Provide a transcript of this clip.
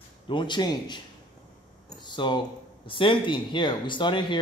Don't change. So the same thing here. We started here.